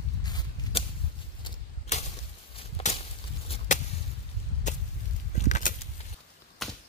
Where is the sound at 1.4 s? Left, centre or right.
Left.